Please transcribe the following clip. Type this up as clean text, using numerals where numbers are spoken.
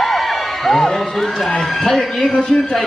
โอ้ชื่นใจ ถ้าอย่างนี้เขาชื่นใจ